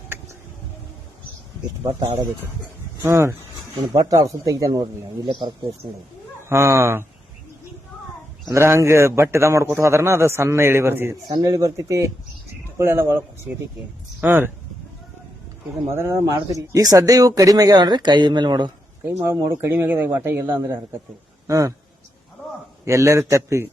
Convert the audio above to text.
ಇಷ್ಟು ಬಟ್ಟ ಆಡಬೇಕು. ಹ್ಞೂ ರೀ. ಇನ್ನು ಬಟ್ಟ ಆಡ್ಸು ತೆಗಿತ ನೋಡ್ರಿ, ನೀವು ಇಲ್ಲೇ ಪರಕ್ ತೋರಿಸ್ಕೊಂಡು. ಹಾ, ಅಂದ್ರ ಹಂಗ ಬಟ್ಟೆ ಇದ ಮಾಡ್ಕೋತ ಹೋದ್ರನ ಅದ ಸಣ್ಣ ಎಳಿ ಬರ್ತೈತಿ. ಸಣ್ಣ ಎಳಿ ಬರ್ತೈತಿ, ತುಕ್ಕಳೆಲ್ಲ ಒಳಗೆ ಸಿಗತೈತಿ. ಹ್ಞೂ ರೀ. ಇದು ಮೊದಲೆಲ್ಲ ಮಾಡ್ತೀರಿ. ಈಗ ಸದ್ಯ ಇವು ಕಡಿಮೆ ಆಗ್ಯಾವನ್ರಿ ಕೈ ಮೇಲೆ ಮಾಡು? ಕೈ ಮಾಡೋ ಮಾಡು ಕಡಿಮೆ ಆಗ್ಯದ, ವಾಟ ಇಲ್ಲ ಅಂದ್ರೆ ಹರ್ಕತ್ತು. ಹ್ಮ್, ಎಲ್ಲರ ತಪ್ಪಿ.